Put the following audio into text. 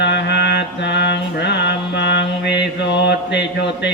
Sudaṭṭhahatthaṃ brahmaṃ visuddhijutimiddhibakābhidhānaṃ.